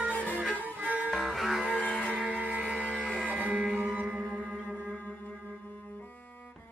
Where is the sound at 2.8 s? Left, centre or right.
Centre.